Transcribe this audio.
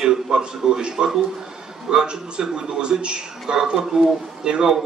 1424. La începutul secolului 20, Carafatu era o